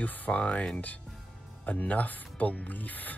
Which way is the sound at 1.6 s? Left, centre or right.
Left.